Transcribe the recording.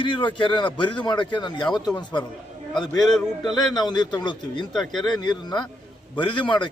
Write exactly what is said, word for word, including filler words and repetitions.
ನೀರಿರೋ ಕೆರೆನ ಬರಿದು ಮಾಡೋಕ್ಕೆ ನನ್ಗೆ ಯಾವತ್ತೂ ಮನ್ಸು ಬರಲ್ಲ. ಅದು ಬೇರೆ ರೂಟ್ನಲ್ಲೇ ನಾವು ನೀರು ತಗೊಂಡೋಗ್ತೀವಿ. ಇಂಥ ಕೆರೆ ನೀರನ್ನ ಬರಿದು ಮಾಡೋಕ್ಕೆ.